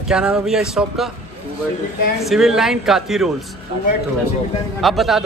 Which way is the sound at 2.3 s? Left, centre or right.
Centre.